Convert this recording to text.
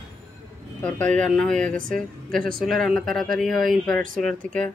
তরকারি রান্না হয়ে গেছে। গ্যাসের চুলা রান্না তাড়াতাড়ি হয় ইনফ্রারেড চুলার থেকে।